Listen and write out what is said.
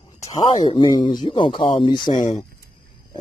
Tired means you're going to call me saying,